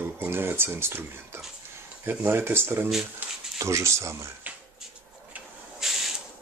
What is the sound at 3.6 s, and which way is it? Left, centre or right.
Speech, right.